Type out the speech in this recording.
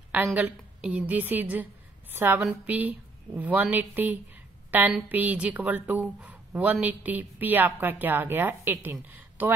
Angle this is 7P 180, 10P is equal to 180, P आपका क्या आ गया 18। तो।